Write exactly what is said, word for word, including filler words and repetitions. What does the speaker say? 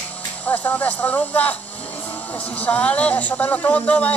Questa è una destra lunga che si sale, adesso bello tondo, vai.